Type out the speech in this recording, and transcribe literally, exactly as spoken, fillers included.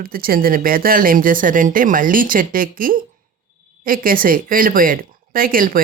చెందిన బేతాళుడు ఏం చేశాడంటే మళ్ళీ చెట్టు ఎక్కి ఎక్కేసి వెళ్ళిపోయాడు, పైకి వెళ్ళిపోయాడు.